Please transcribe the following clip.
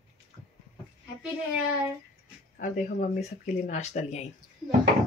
Happy new year. और देखो mummy सबके लिए नाश्ता ले आई।